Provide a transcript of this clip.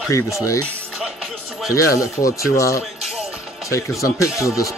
previously. So yeah, I look forward to taking some pictures of this